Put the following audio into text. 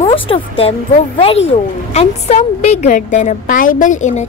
Most of them were very old and some bigger than a Bible in a